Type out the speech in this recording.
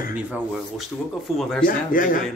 Niveau woastoe ook al voetbald hest, hè? Ja, ja, ja.